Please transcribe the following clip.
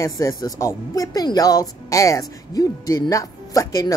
Ancestors are whipping y'all's ass. You did not fucking know.